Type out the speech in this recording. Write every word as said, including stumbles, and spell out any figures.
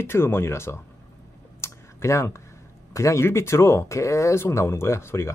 비트 음원이라서 그냥 그냥 일 비트로 계속 나오는 거야, 소리가.